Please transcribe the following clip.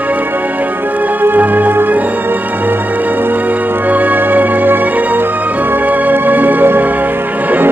(no speech)